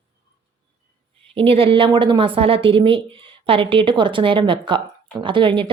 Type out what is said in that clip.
ഇനി ഇതെല്ലാം കൂടെ ഒന്ന് മസാല തിരുമ്മി പരട്ടിയിട്ട് കുറച്ച് നേരം വെക്കാം. അത് കഴിഞ്ഞിട്ട്.